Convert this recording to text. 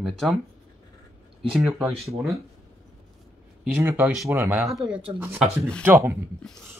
몇 점? 26 더하기 15는? 26 더하기 15는 얼마야? 아빠 몇 점인데? 46점.